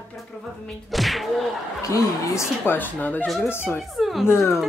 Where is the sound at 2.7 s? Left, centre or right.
Left.